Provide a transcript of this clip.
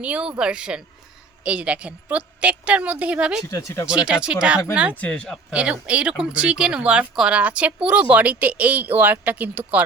New version. এই যে দেখেন, প্রত্যেকটার মধ্যে এভাবে ছিটা ছিটা করে কাজ ছিটা ছিটা করা থাকবে, আপনার নিচে আপনার এইরকম চিকেন ওয়ার্ক করা আছে, পুরো বডিতে এই ওয়ার্কটা কিন্তু করা।